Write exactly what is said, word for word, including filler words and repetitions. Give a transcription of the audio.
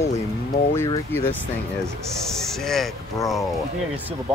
Holy moly, Ricky, this thing is sick, bro. You think I can steal the